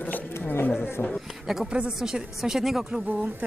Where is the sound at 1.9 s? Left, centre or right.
Centre.